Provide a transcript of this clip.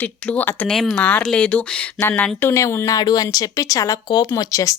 తిట్లు, అతనేం మారలేదు, నన్ను అంటూనే ఉన్నాడు అని చెప్పి చాలా కోపం వచ్చేస్తుంది.